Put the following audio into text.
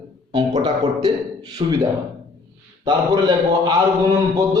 অঙ্কটা করতে সুবিধা হয়। তারপরে লেখো আর গুণন পদ্ধতি।